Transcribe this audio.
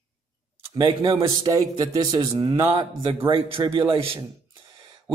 Make no mistake that this is not the Great Tribulation.